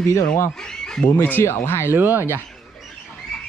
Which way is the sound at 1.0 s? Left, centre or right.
Left.